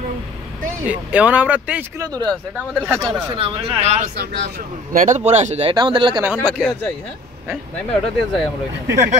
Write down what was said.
এখন আমরা 23 কিলো দূরে আছে, এটা আমাদের এলাকা না। না, এটা তো পরে আসা যায়, এটা আমাদের এলাকা না, এখন বাকি আছে। যাই, হ্যাঁ? হ্যাঁ? নাই, ওটা দিয়ে যাই আমরা ওইখানে।